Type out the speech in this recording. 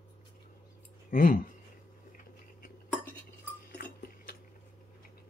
Mmm.